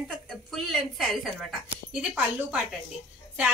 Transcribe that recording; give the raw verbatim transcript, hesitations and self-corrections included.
Full length saris అనమాట. ఇది పళ్ళు పాట అండి.